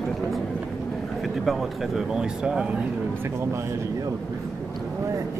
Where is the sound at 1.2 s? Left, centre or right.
Centre.